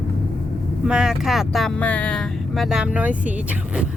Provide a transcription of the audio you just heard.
มาค่ะตามมา มาดามน้อยสีจะ